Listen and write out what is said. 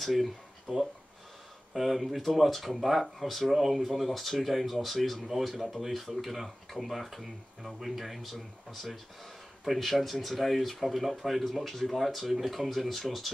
Team, but we've done well to come back. Obviously, we're at home. We've only lost 2 games all season. We've always got that belief that we're going to come back and, you know, win games. And obviously, bringing Shent in today, who's probably not played as much as he'd like to, but he comes in and scores